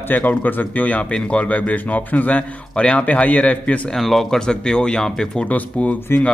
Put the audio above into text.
Checkout कर सकते हो। यहाँ पे in call vibration options हैं और यहाँ पे higher FPS unlock कर सकते हो। यहाँ पे फोटो स्पूफिंग।